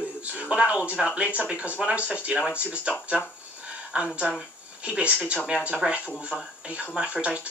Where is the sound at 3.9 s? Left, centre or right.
Centre.